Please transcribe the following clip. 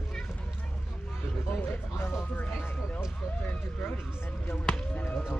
Oh, it's awful. Over in Wrightville. Up there and do Brody's. And Dylan and Senate.